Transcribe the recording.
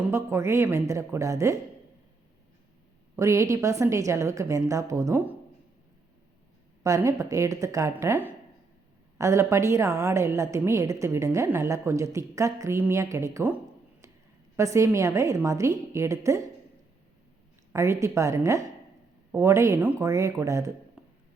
ரொம்ப குழைய வெந்துடக்கூடாது. ஒரு 80% அளவுக்கு வெந்தால் போதும். பாருங்கள், இப்போ எடுத்து காட்டுறேன். அதில் படிகிற ஆடை எல்லாத்தையுமே எடுத்து விடுங்க. நல்லா கொஞ்சம் திக்காக க்ரீமியாக கிடைக்கும். இப்போ சேமியாவை இது மாதிரி எடுத்து அழுத்தி பாருங்கள். உடையணும், குழையக்கூடாது.